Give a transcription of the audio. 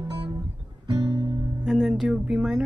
And then do a B minor.